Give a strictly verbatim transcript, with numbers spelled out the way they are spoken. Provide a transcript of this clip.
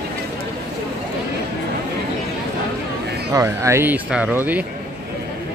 Ahí está Rodi.